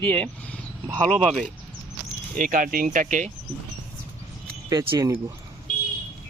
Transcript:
দিয়ে ভালোভাবে এই কাটিংটাকে পেঁচিয়ে নিব।